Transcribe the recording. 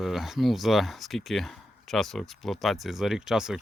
Ну, за скільки часу експлуатації, за рік часу.